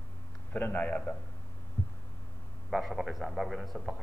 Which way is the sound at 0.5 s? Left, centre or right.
Left.